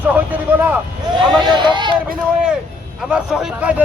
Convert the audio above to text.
হইতে দিব না। আমাদের রক্তের বিনিময়ে আমার শহীদ ভাইদের।